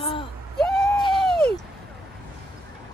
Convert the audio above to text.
Yay!